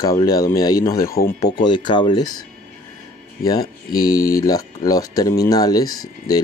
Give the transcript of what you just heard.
Cableado. Mira, ahí nos dejó un poco de cables, ¿ya? Y los terminales de